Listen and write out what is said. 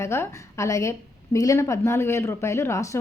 అలాగే మిగిలిన 14,000 రూపాయలు రాష్ట్రం.